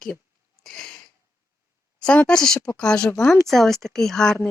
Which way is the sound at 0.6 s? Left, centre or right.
Centre.